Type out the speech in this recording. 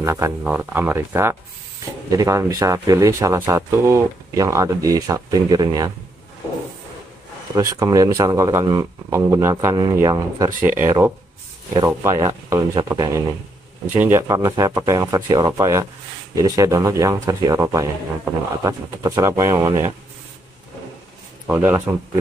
Menggunakan North America, jadi kalian bisa pilih salah satu yang ada di pinggir ini ya. Terus kemudian misalnya kalau kalian menggunakan yang versi Eropa ya, kalian bisa pakai yang ini. Di sini ya, karena saya pakai yang versi Eropa ya, jadi saya download yang versi Eropa ya, yang paling atas, atau terserah pokoknya yang mana ya. Kalau udah langsung pilih.